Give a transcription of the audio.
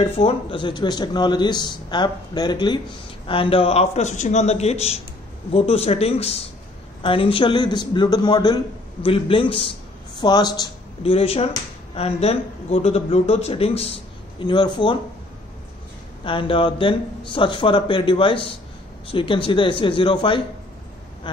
Phone, the HVS Technologies app directly, and after switching on the kit, go to settings, and initially this Bluetooth module will blinks fast duration, and then go to the Bluetooth settings in your phone, and then search for a pair device. So you can see the SA05.